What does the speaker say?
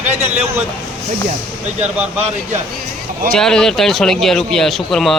લેવું હોય 11, 12, 12, 11. 4311 રૂપિયા સુપરમાં.